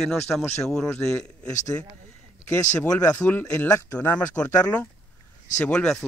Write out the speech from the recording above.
No estamos seguros de este, que se vuelve azul en lacto, nada más cortarlo, se vuelve azul.